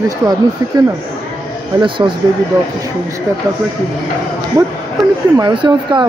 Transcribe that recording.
Virtuado, não fica não. Olha só os baby doll, show, espetáculo aqui. Muito bonito demais. Vocês vão ficar.